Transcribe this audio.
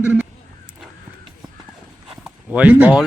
White ball.